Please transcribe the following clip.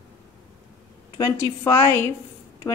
25,